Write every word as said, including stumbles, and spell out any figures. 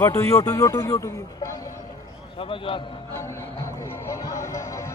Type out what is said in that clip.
To you to you to you to you. शाबाश।